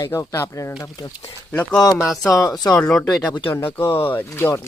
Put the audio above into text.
ก็กลับแล้วนะท่านผู้ชมแล้วก็มาซ่อนรถด้วยท่านผู้ชมแล้วก็หยอด